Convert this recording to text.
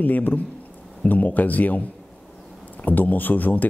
Lembro, numa ocasião, do Monsenhor João ter